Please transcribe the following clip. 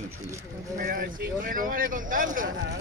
Pero el 5 no vale contarlo.